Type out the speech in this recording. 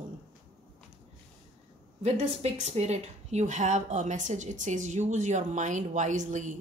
With this pig spirit, you have a message. It says, use your mind wisely.